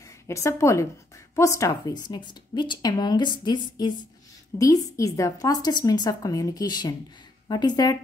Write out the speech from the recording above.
It's a post office. Next, which amongst these is the fastest means of communication? What is that?